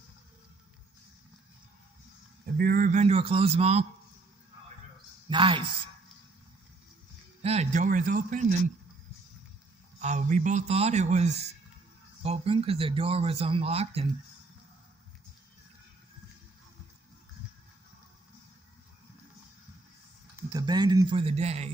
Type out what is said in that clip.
Have you ever been to a closed mall? Nice. Yeah, the door is open, and we both thought it was open because the door was unlocked, and it's abandoned for the day.